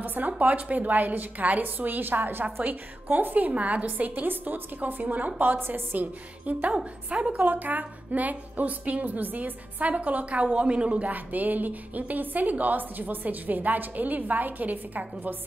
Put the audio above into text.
Você não pode perdoar eles de cara, isso aí já foi confirmado, isso aí tem estudos que confirmam, não pode ser assim. Então, saiba colocar, né, os pingos nos is, saiba colocar o homem no lugar dele, entende? Se ele gosta de você de verdade, ele vai querer ficar com você.